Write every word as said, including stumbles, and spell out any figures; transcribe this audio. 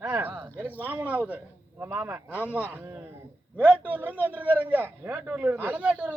எனக்கு மாமன் ஆகுது. உங்க மாமன். ஆமா, மேட்டூர்ல இருந்து வந்திருக்காரு இங்க. மேட்டூர்ல இருந்து. அலமேட்டூர்ல.